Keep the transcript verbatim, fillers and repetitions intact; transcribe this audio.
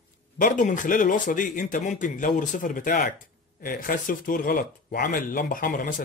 برضو من خلال الوصلة دي انت ممكن لو الريسيفر بتاعك خد software غلط وعمل لمبة حمراء مثلا.